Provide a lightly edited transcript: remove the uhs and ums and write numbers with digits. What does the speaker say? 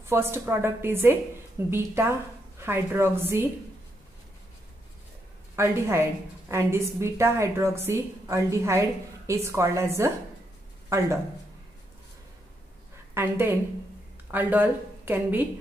First product is a beta hydroxy aldehyde, and this beta hydroxy aldehyde is called as a aldol. And then aldol can be